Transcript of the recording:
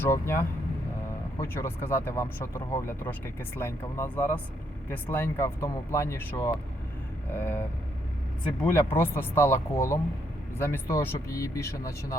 Жовтня. Хочу розказати вам, що торговля трошки кисленька у нас зараз. Кисленька в тому плані, що цибуля просто стала колом. Замість того, щоб її більше починали.